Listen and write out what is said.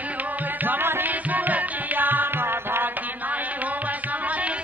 Summary सूरतिया राधा की नाई होवे समरी।